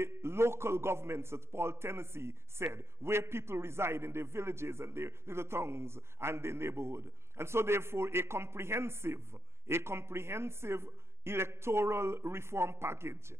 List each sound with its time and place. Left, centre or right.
0.0 s a man's voice: right